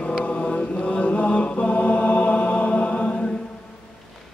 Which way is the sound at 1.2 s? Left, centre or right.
Left.